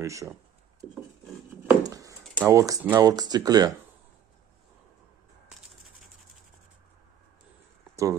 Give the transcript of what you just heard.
Еще. На оргстекле. Тоже.